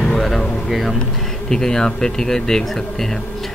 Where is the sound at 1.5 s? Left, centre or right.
Centre.